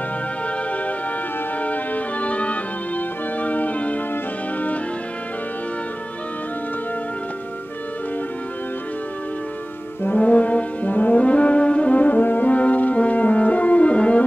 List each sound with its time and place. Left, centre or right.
1.6 s music: left
10.0 s brass instrument: left